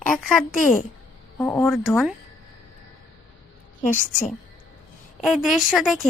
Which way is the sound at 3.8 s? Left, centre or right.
Left.